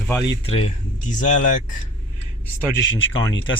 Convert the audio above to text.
2 litry dieselek, 110 koni. Te